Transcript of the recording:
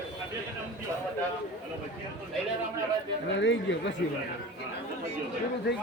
રહી ગયો પછી વાત પૂરું થઈ.